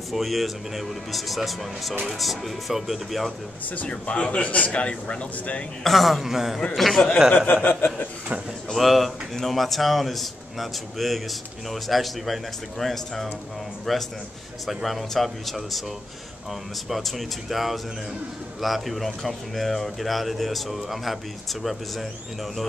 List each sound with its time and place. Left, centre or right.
0.1 s speech: centre
3.9 s a man's voice: left
5.9 s a man's voice: centre
7.3 s speech: left
8.7 s speech: centre
16.9 s speech: centre